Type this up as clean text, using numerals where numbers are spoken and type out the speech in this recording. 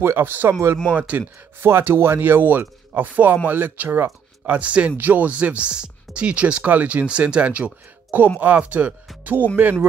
Of Samuel Martin, 41-year-old, a former lecturer at St. Joseph's Teachers College in St. Andrew, come after two men.